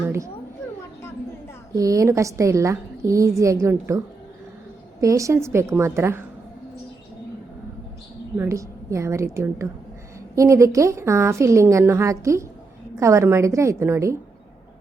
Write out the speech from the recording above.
ನೋಡಿ, ಏನು ಕಷ್ಟ ಇಲ್ಲ, ಈಸಿಯಾಗಿ ಉಂಟು. ಪೇಷನ್ಸ್ ಬೇಕು ಮಾತ್ರ. ನೋಡಿ ಯಾವ ರೀತಿ ಉಂಟು. ಇನ್ನು ಇದಕ್ಕೆ ಫಿಲ್ಲಿಂಗನ್ನು ಹಾಕಿ ಕವರ್ ಮಾಡಿದರೆ ಆಯಿತು ನೋಡಿ.